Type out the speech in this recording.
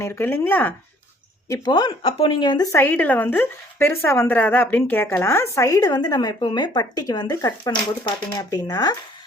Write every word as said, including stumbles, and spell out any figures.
இருக்கு இல்லைங்களா? இப்போது அப்போது நீங்கள் வந்து சைடில் வந்து பெருசாக வந்துடாதா அப்படின்னு கேட்கலாம். சைடு வந்து நம்ம எப்போவுமே பட்டிக்கு வந்து கட் பண்ணும்போது பார்த்தீங்க அப்படின்னா.